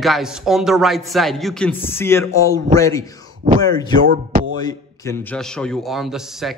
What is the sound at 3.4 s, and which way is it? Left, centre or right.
Speech, right.